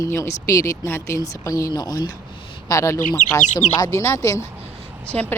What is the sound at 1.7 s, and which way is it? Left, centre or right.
Speech, left.